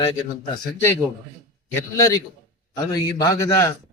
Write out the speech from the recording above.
ಆಗಿರುವಂತಹ ಸಂಜಯ್ ಗೌಡರು ಎಲ್ಲರಿಗೂ, ಅದು ಈ ಭಾಗದ.